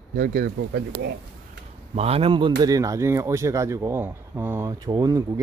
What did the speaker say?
10개를 부어가지고 많은 분들이 나중에 오셔가지고 좋은 구경.